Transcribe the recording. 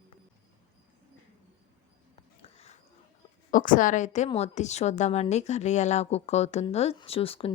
ఒకసారి అయితే మూత తీసి చూద్దామండి కర్రీ ఎలా కుక్ అవుతుందో చూసుకుని.